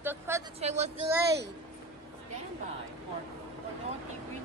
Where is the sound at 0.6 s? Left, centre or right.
Right.